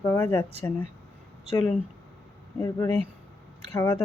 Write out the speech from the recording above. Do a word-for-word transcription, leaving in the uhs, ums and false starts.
পাওয়া যাচ্ছে না। চলুন এরপরে খাওয়া দাওয়া।